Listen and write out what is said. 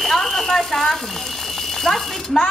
Auch noch mal sagen, was mit